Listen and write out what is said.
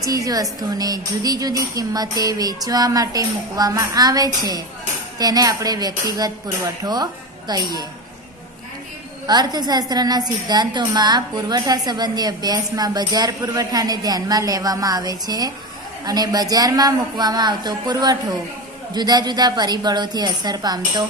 ચીજ વસ્તુને જુદી જુદી કિંમતે વેચવા માટે મૂકવામાં આવે છે તેને આપણે વ્યક્તિગત પુરવઠો કહીએ. અર્થશાસ્ત્રના સિદ્ધાંતોમાં પુરવઠા સંબંધી અભ્યાસમાં બજાર પુરવઠાને ધ્યાનમાં લેવામાં આવે છે અને બજારમાં મૂકવામાં આવતો પુરવઠો જુદા જુદા પરિબળોથી અસર પામતો.